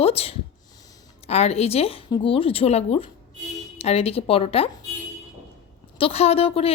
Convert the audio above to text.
আর এই যে গুড়, ঝোলা গুড়, আর এদিকে পরোটা। তো খাওয়া দাওয়া করে।